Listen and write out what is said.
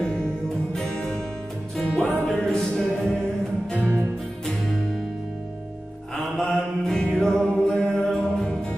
To understand, I might need a little.